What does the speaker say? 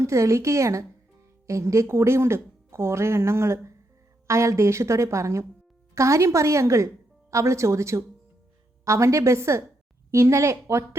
തെളിയിക്കുകയാണ്. എന്റെ കൂടെയുണ്ട് കുറേ എണ്ണങ്ങൾ, അയാൾ ദേഷ്യത്തോടെ പറഞ്ഞു. കാര്യം പറയ അങ്കിൾ, അവൾ ചോദിച്ചു. അവന്റെ ബസ് ഇന്നലെ ഒറ്റ